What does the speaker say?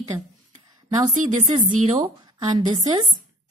Now see, this is 0 and this is